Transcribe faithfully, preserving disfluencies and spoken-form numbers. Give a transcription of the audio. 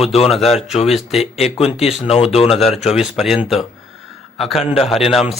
दोन हजार चोवीस ते एकोणतीस नऊ दोन हजार चोवीस पर्यंत अखंड हरिनाम.